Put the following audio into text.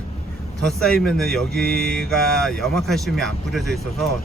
더 쌓이면은 여기가 염화칼슘이 안 뿌려져 있어서.